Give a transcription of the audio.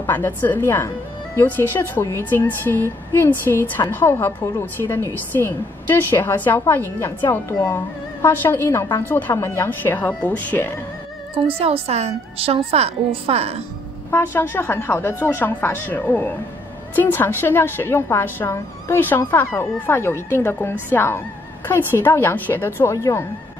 板的质量，尤其是处于经期、孕期、产后和哺乳期的女性，失血和消化营养较多，花生亦能帮助她们养血和补血。功效三：生发乌发。花生是很好的助生发食物，经常适量食用花生，对生发和乌发有一定的功效，可以起到养血的作用。